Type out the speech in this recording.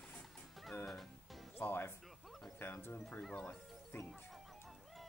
5. Okay, I'm doing pretty well, I think.